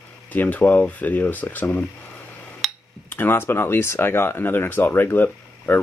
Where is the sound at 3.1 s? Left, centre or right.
Left.